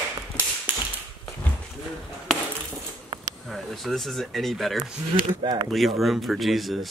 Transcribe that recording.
Alright, so this isn't any better. Leave room for Jesus.